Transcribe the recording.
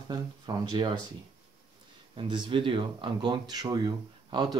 From JRC. In this video, I'm going to show you how to